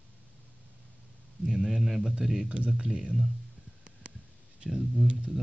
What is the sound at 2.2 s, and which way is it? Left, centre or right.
Speech, centre.